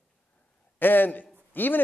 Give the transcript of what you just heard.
And even